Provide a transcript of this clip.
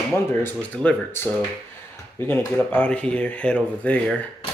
Wonders was delivered. So we're gonna get up out of here, head over there.